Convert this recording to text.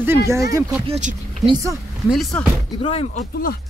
Geldim geldim, kapıyı açın. Nisa, Melisa, İbrahim, Abdullah.